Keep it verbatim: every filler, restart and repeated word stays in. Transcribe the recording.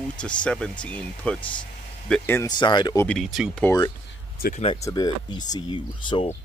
To seventeen puts the inside O B D two port to connect to the E C U. So.